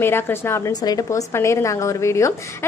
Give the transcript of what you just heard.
மீரா கிருஷ்ணா அப்படின்னு சொல்லிட்டு போஸ்ட் பண்ணியிருந்தாங்க ஒரு வீடியோ.